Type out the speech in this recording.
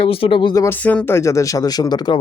বস্তুটা বুঝতে পারছেন। তাই যাদের সাজেশন দরকার।